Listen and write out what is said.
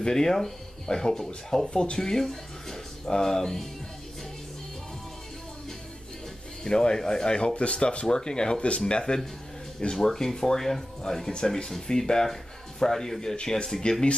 Video. I hope it was helpful to you. You know, I hope this stuff's working. I hope this method is working for you. You can send me some feedback. Friday you'll get a chance to give me